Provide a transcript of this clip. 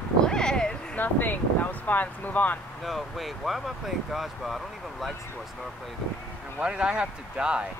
What? Nothing. That was fine. Let's move on. No, wait, why am I playing dodgeball? I don't even like sports nor play them. And why did I have to die?